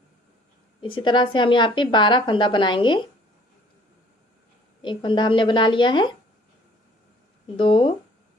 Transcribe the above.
इसी तरह से हम यहाँ पे 12 फंदा बनाएंगे। एक फंदा हमने बना लिया है, 2,